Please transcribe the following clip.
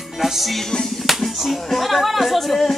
Nacido un 5 Buena, buena, socio.